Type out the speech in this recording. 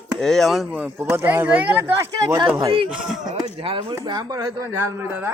এই আমার প্রভাত ভাই বলছে, প্রভাত ভাই। ঝালমুড়ি ব্যায়াম হয়তো ঝালমুড়ি দাদা।